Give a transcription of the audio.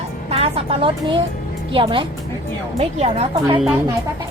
ตาสับปะรดนี้เกี่ยวไหม ไม่เกี่ยว ไม่เกี่ยวนะต้องแป๊ะๆไหนแป๊ะๆ